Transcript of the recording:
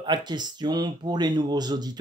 À question pour les nouveaux auditeurs.